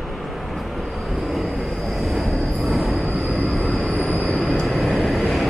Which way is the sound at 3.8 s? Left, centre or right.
Centre.